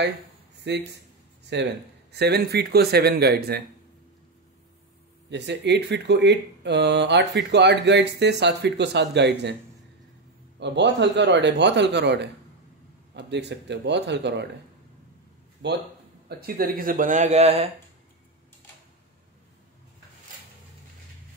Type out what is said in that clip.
5 6 7, 7 feet को 7 guides हैं। जैसे 8 फीट को 8 फीट को 8 गाइड्स थे, 7 फीट को 7 गाइड्स हैं। और बहुत हल्का रॉड है, बहुत हल्का रॉड है, आप देख सकते हो, बहुत हल्का रॉड है, बहुत अच्छी तरीके से बनाया गया है।